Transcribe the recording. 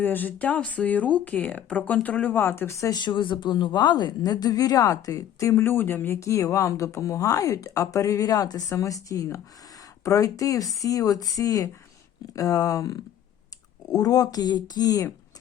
Життя в свої руки, проконтролювати все, що ви запланували, не довіряти тим людям, які вам допомагають, а перевіряти самостійно, пройти всі оці уроки, які